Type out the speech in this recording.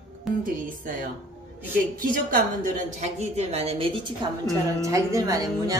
들이 있어요. 이게 귀족 가문들은 자기들만의 메디치 가문처럼 자기들만의 문양.